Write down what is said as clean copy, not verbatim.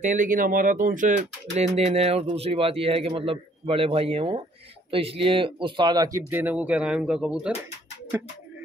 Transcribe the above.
हैं, लेकिन हमारा तो उनसे लेन देन है। और दूसरी बात यह है कि मतलब बड़े भाई हैं वो, तो इसलिए उस्ताद आकिब देने को कह रहा है उनका कबूतर।